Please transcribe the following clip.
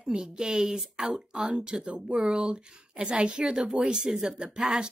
Me gaze out onto the world as I hear the voices of the past.